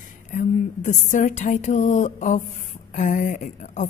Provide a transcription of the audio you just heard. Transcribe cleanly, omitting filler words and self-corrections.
The surtitle of